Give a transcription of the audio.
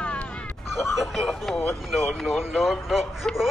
No, no, no, no.